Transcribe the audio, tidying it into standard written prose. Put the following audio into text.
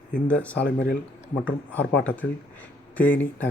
இந்த சாலை மறியல் மற்றும் ஆர்ப்பாட்டத்தில் தேனி.